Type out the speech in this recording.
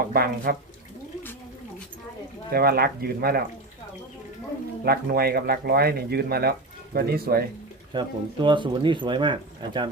บังครับ แต่ว่าลักยืนมาแล้ว ลักหน่วยกับลักร้อยนี่ยืนมาแล้ว ตัวนี้สวย ครับผมตัวศูนย์นี่สวยมากอาจารย์